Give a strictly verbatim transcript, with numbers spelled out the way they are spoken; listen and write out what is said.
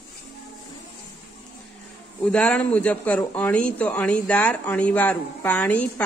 ઉદાહરણ મુજબ કરો. અણી તો અણીદાર, અણીવારું. પાણી.